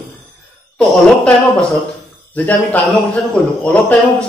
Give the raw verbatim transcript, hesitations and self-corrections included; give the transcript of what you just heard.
তো অলপ টাইমৰ পাছত যেতিয়া আমি টাইমৰ কথাটো ক'লো, অলপ টাইমৰ পাছত।